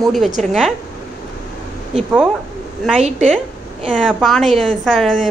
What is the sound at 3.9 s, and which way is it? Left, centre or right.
A woman's voice, centre.